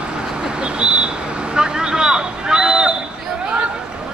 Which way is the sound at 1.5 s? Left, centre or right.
Centre.